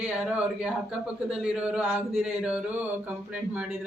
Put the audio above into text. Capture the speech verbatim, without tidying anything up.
ಯಾರೋ ಅವ್ರಿಗೆ ಅಕ್ಕಪಕ್ಕದಲ್ಲಿರೋರು, ಆಗದಿರೇ ಇರೋರು ಕಂಪ್ಲೇಂಟ್ ಮಾಡಿದ್ರು.